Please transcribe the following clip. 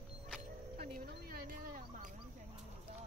ตอนนี้มันต้องมีอะไรแน่เลยอะหมามันต้องใช้เงินก็